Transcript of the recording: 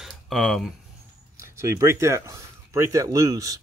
So you break that loose.